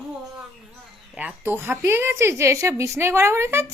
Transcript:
এত হাঁপিয়ে গেছিস যে এসে বিছনায় গড়াগড়ি খাচ্ছিস।